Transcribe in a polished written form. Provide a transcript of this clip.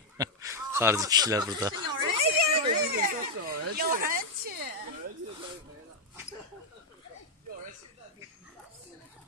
Xarici kişilər burada. 有人去，有人去，有人去。